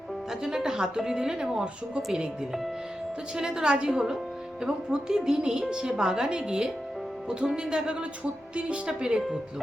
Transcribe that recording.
তার জন্য একটা হাতুড়ি দিলেন এবং অসংখ্য পেরেক দিলেন। তো ছেলে তো রাজি হলো এবং প্রতিদিনই সে বাগানে গিয়ে প্রথম দিন দেখা গেলো 36টা পেরেক পুঁতলো।